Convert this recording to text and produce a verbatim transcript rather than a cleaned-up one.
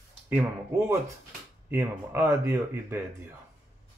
Imamo uvod, imamo A dio i B dio.